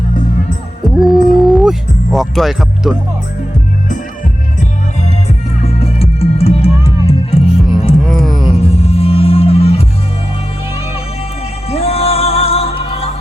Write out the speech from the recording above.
อุ้ยออกจ้อยครับตัว